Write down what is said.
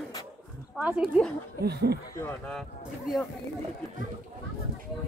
Masih dia. Gimana? Video.